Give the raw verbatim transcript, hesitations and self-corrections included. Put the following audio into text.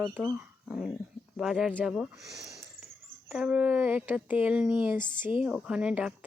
তো আমি বাজার যাব। তারপরে একটা তেল নিয়ে এসেছি, ওখানে ডাক্তার।